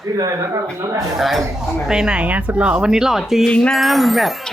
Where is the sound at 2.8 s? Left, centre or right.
Centre.